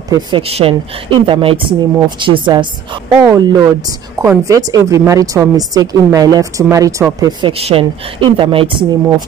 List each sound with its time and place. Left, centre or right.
0.1 s a woman's voice: right